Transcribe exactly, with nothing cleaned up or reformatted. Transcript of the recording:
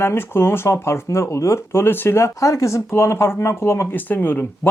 Denenmiş, kullanılmış olan parfümler oluyor. Dolayısıyla herkesin kullandığı parfüm ben kullanmak istemiyorum.